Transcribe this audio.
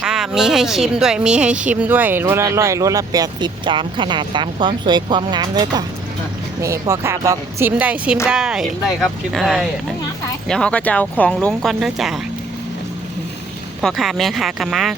มีให้ชิมด้วย มีให้ชิมด้วยโลละ100โลละ80ตามขนาดตามความสวยความงามเลยจ้ะนี่พ่อค้าบอกชิมได้ชิมได้ ชิมได้ครับชิมได้ เดี๋ยวเขาก็จะเอาของลงก่อนเด้อจ้ะพ่อค้าแม่ค้าก็มา